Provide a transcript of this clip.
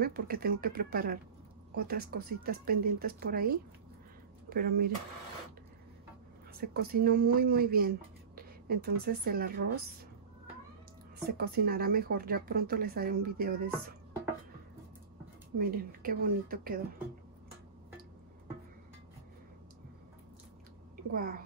Porque tengo que preparar otras cositas pendientes por ahí. Pero miren, se cocinó muy muy bien. Entonces el arroz se cocinará mejor. Ya pronto les haré un video de eso. Miren qué bonito quedó. Guau.